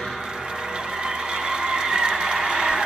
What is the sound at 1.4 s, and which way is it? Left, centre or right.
Neigh, right.